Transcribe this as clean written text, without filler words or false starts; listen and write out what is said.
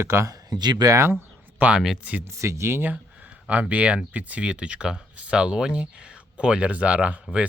JBL, пам'ять сидіння, амбієнт підсвіточка в салоні. Колір зараз.